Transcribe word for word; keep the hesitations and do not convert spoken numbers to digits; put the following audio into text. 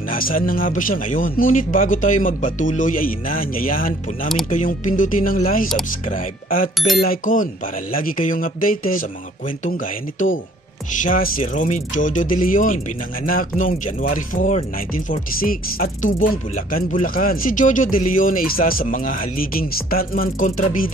Nasaan na nga ba siya ngayon? Ngunit bago tayo magpatuloy ay inaanyayahan po namin kayong pindutin ng like, subscribe at bell icon para lagi kayong updated sa mga kwentong gaya nito. Siya si Romy Jojo de Leon, ipinanganak noong January four, nineteen forty-six at tubong Bulacan, Bulacan. Si Jojo de Leon ay isa sa mga haliging stuntman kontrabida.